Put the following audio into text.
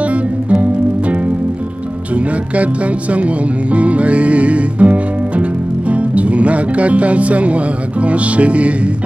Tunakata nsango ya moninga ye, tunakata nsango ya grand.